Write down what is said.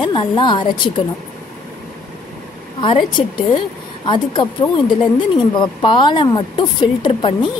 நல்லா அரைச்சிக்கணும். அரைச்சிட்டு அதுக்கப்புறம் இதுலேருந்து நீங்கள் பாலை மட்டும் ஃபில்டர் பண்ணி